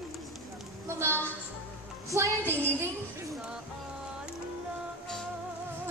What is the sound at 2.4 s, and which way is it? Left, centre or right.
Speech, right.